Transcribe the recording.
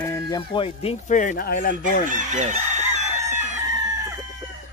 And yan po ay Dink Fair na Island Born. Yes.